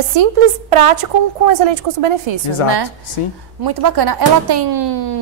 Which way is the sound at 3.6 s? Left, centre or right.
Right.